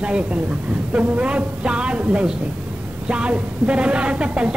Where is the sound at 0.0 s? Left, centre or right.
Centre.